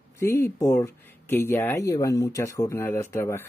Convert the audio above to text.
Sí, porque ya llevan muchas jornadas trabajando.